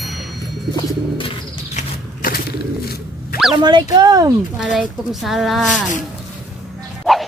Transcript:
Assalamualaikum. Waalaikumsalam.